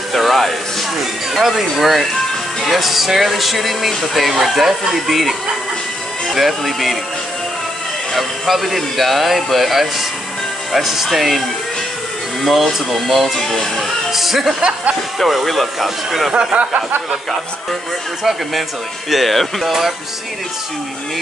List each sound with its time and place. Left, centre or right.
0.1 s a sound: centre
1.4 s speech: centre
8.1 s speech: centre
12.4 s speech: centre
16.5 s speech: right
19.0 s speech: centre